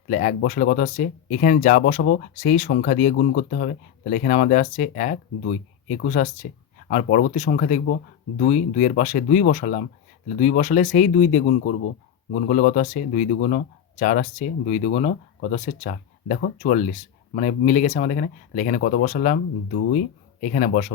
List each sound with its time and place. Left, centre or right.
0.1 s speech: left
20.4 s speech: left